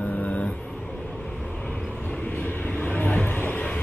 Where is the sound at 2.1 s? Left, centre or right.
Left.